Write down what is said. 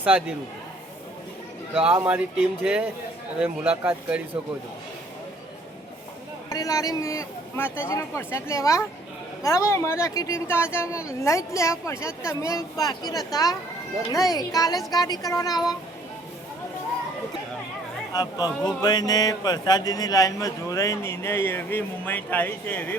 પ્રસાદી રૂપે. તો આ મારી ટીમ છે, તમે મુલાકાત કરી શકો છો. મારી લારી માતાજીનો પ્રસાદ લેવા, બરાબર. મારી આખી ટીમ તો આજે લઈ જ લેવા પ્રસાદ. તમે બાકી રહેતા નહીં, કાલે જ ગાડી કરવાના આવો. આ ભગુભાઈને પ્રસાદીની લાઈનમાં જોડાઈને એને એવી મુવમેન્ટ આવી છે, એવી.